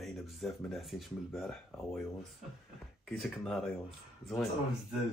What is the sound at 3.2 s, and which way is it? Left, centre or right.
Speech, centre.